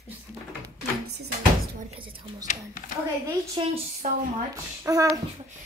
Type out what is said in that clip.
Yeah, this is the last one because it's almost done. Okay, they changed so much. Uh-huh.